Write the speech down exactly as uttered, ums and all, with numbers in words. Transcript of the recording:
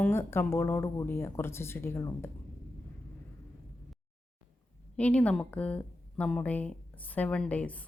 കമ്പുകളോട് കൂടിയ കുറച്ച് ചെടികളുണ്ട്. ഇനി നമുക്ക് നമ്മുടെ സെവൻ ഡേയ്സ്.